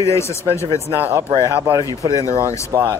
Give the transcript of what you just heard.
Day suspension if it's not upright. How about if you put it in the wrong spot?